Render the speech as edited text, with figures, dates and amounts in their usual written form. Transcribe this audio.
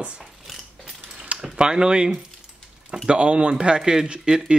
Finally, the all-in-one package. It